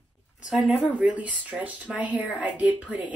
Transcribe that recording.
So I never really stretched my hair. I did put it